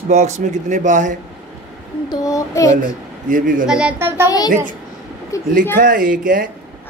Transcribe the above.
Box में कितने बा है? 2, 1। गलत, ये भी गलत। गलत। लिखा एक है।